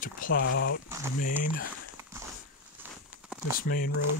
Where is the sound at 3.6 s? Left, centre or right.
Left.